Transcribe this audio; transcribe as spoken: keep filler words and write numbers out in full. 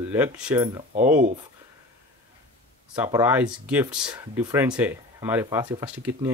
Collection of surprise gifts difference है हमारे पास। ये फर्स्ट कितने।